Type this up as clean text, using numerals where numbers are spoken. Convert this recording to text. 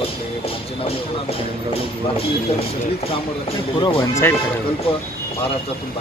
होत नाही, पंचनामे होत नाही, बाकी इतर सगळीच कामं रखडलेली, पूरा वन साइड. प्रकल्प महाराष्ट्रातून.